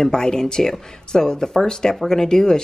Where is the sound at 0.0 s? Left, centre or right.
Centre.